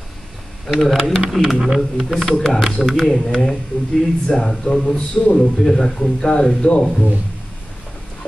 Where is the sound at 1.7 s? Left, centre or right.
Centre.